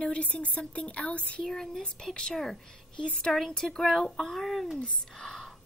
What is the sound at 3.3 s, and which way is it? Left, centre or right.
Speech, centre.